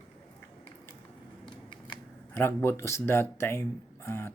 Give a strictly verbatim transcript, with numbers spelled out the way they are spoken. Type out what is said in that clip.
Ragbot usda time uh,